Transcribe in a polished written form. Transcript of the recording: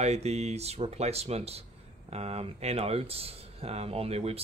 These replacement anodes on their website.